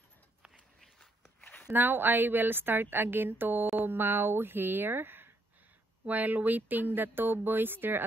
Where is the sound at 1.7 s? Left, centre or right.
Right.